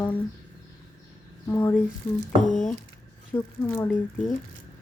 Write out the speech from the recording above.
মরিচ দিয়ে, শুকনো মরিচ দিয়ে।